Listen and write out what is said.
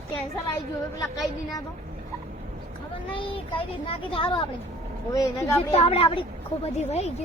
Cancer આવી ગયું. હવે પેલા કઈ દી ના તો. ખબર નહીં, કઈ રીત નાખી ધારો આપણે. હવે એને ઇજ્જત તો આપણે આપણી ખૂબ બધી ભાઈ.